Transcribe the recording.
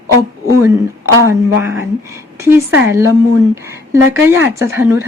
อบอุ่น อ่อนหวาน ที่แสนละมุน และก็อยากจะทนุถ